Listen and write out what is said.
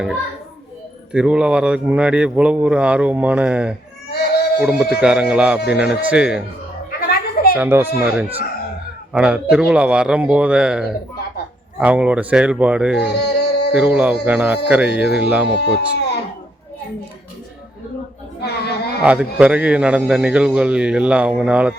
திருவிழா வர்றதுக்கு முன்னாடியே இவ்வளவு ஒரு ஆர்வமான குடும்பத்துக்காரங்களா அப்படின்னு நினச்சி சந்தோஷமாக இருந்துச்சு. ஆனால் திருவிழா வரும்போத அவங்களோட செயல்பாடு, திருவிழாவுக்கான அக்கறை எதுவும் இல்லாமல் போச்சு. அதுக்கு பிறகு நடந்த நிகழ்வுகள் எல்லாம் அவங்களால.